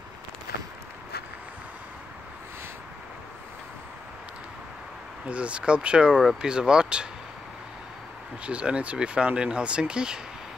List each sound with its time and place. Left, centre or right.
5.2 s speech: centre
8.5 s speech: centre